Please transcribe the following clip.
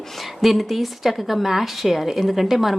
దీన్ని తీసి చక్కగా మ్యాష్ చేయాలి. ఎందుకంటే మనం